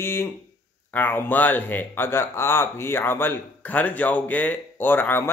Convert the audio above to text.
अमाल है, अगर आप ये अमल कर जाओगे और अमल।